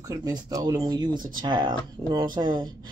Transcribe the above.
Could have been stolen when you was a child. You know what I'm saying?